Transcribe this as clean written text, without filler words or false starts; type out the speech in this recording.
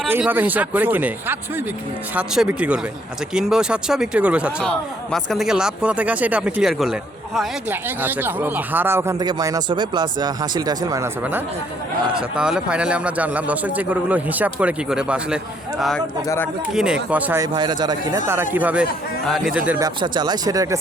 এইভাবে হিসাব করে কিনে। 700 বিক্রি। 700 বিক্রি করবে। আচ্ছা, কিনবেও 700, বিক্রি করবে 700। মাঝখান থেকে লাভ কোথা থেকে আসে এটা আপনি ক্লিয়ার করলেন। হ্যাঁ, এগুলা আচ্ছা, এগুলা হলো লাভ। ভাড়া ওখান থেকে মাইনাস হবে, প্লাস হাসিল টাসিল মাইনাস হবে না? আচ্ছা, তাহলে ফাইনালি আমরা জানলাম দর্শক যে গরুগুলো হিসাব করে কি করে বা আসলে যারা কিনে, কসাই ভাইরা যারা কিনে তারা কিভাবে নিজেদের ব্যবসা চালায় সেটার একটা।